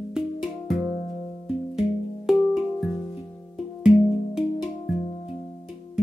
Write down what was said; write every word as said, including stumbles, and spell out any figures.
(no speech)